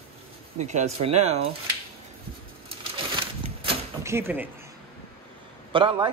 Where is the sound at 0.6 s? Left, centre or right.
Right.